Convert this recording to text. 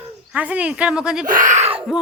హాసిని ఇక్కడ ముఖం చెప్పి.